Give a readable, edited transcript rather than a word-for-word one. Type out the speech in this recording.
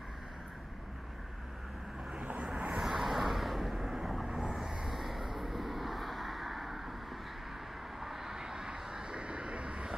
(no speech)